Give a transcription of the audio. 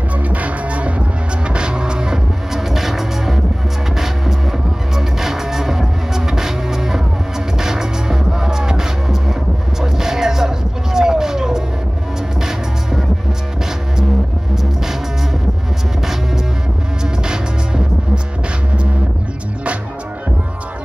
Put your hands up, that's what you need to do.